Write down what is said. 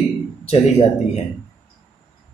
चली जाती है।